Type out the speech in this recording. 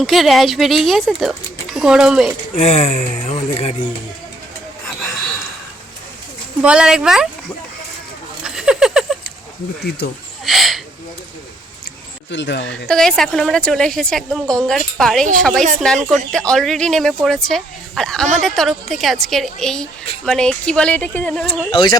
মুখে র্যাশ বেরিয়ে গিয়েছে তো গরমে। হ্যাঁ, আমাদের গাড়ি। বল আর একবার। তিতো তুলতে হবে আমাকে। তো গাইস, এখন আমরা চলে এসেছি একদম গঙ্গার পাড়ে, সবাই স্নান করতে অলরেডি নেমে পড়েছে। আর আমাদের তরফ থেকে আজকের এই মানে কি বলে এটাকে যেন রাহুল? ওইসব।